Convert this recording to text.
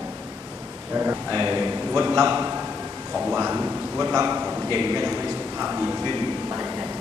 งดรับ ของหวานงดรับของเค็มก็ทำให้สุขภาพดีขึ้น